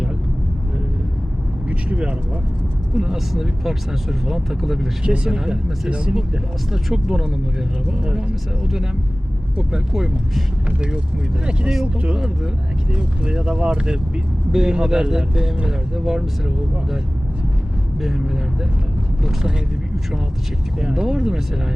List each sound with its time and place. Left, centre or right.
2.9 s speech: centre
5.0 s speech: right
6.7 s speech: centre
9.9 s speech: centre
10.7 s speech: right
19.2 s speech: centre
20.7 s speech: centre